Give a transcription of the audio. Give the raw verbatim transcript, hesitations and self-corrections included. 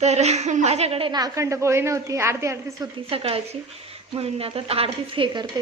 तर माझ्याकडे ना अखंड पोळी नव्हती, अर्धी अर्धीच होती सकाळची, म्हणून मी आता अर्धीच हे करते.